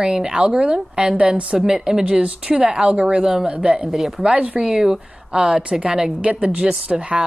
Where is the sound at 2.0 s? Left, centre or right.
Right.